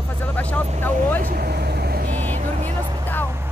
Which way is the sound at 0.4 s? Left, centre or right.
Left.